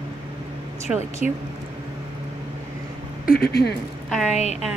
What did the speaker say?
It's really cute. I